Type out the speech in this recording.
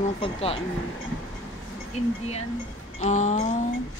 Mga pagkain. Indian. Ah.